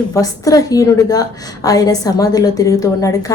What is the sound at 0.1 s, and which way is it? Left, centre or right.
A woman's voice, centre.